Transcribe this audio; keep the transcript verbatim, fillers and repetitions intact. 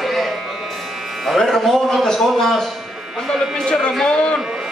A ver, Ramón, no te escondas. Ándale, pinche Ramón.